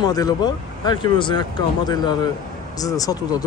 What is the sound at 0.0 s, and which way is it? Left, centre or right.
Speech, centre.